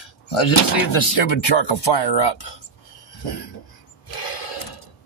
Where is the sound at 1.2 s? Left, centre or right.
Left.